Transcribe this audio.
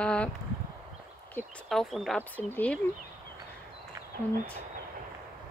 Da gibt es Auf und Abs im Leben und